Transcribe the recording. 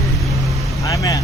ఆమె.